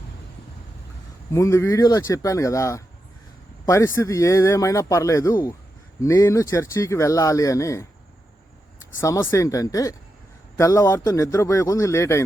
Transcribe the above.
ముందు వీడియోలో చెప్పాను కదా, పరిస్థితి ఏదేమైనా పర్లేదు నేను చర్చికి వెళ్ళాలి అని. సమస్య ఏంటంటే తెల్లవారితో నిద్రపోయే కొంది లేట్ అయింది.